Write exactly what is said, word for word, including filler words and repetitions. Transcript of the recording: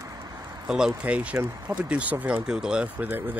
The location. Probably do something on Google Earth with it, with it.